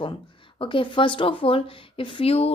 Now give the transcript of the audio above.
Okay, first of all, if you